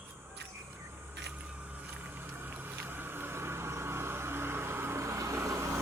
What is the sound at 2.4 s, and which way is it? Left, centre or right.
Boat, right.